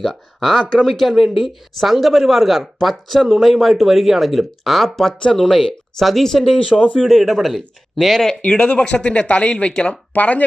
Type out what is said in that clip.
ആ ആക്രമിക്കാൻ വേണ്ടി സംഘപരിവാറുകാർ പച്ച നുണയുമായിട്ട് വരികയാണെങ്കിലും ആ പച്ച നുണയെ സതീശന്റെയും ഷോഫിയുടെ ഇടപെടലിൽ നേരെ ഇടതുപക്ഷത്തിന്റെ തലയിൽ വെക്കണം. പറഞ്ഞ.